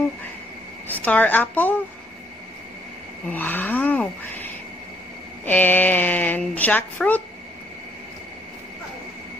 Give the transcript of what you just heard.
Star apple. Wow. And jackfruit.